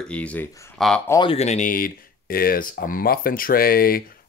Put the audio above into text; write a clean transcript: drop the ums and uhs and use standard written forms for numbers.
Easy. All you're going to need is a muffin tray.